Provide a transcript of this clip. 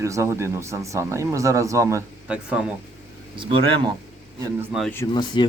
За годину Сансана. І ми зараз з вами так само зберемо. Я не знаю, чи в нас є.